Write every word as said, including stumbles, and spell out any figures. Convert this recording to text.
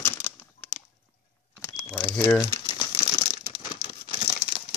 Right here.